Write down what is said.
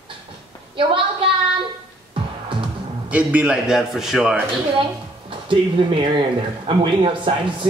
You're welcome. It'd be like that for sure. What are you doing? David and Mary are in there. I'm waiting outside to see.